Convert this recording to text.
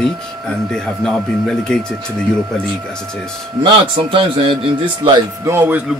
League, and they have now been relegated to the Europa League as it is. Mark, sometimes in this life, don't always look.